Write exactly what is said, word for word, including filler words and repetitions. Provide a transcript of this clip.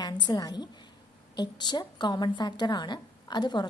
ക്യാൻസലായി. H common factor ആണ്, അത് പുറത്ത്.